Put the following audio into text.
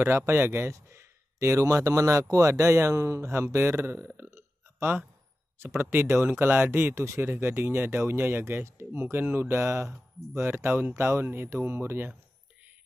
Berapa ya guys? Di rumah temen aku ada yang hampir apa seperti daun keladi itu sirih gadingnya, daunnya ya guys. Mungkin udah bertahun-tahun itu umurnya.